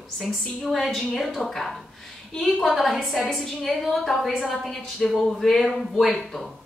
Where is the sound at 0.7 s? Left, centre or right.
Centre.